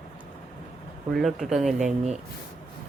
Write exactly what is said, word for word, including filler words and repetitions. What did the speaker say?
ഫുള്ളിട്ടിട്ടൊന്നുമില്ല ഇനി.